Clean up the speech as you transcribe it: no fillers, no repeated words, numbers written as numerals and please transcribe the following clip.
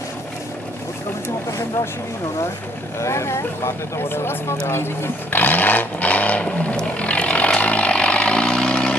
Počkej, my si otevřeme další víno, ne? Ne, ne. Máte to Já jsou asfaltový řidič.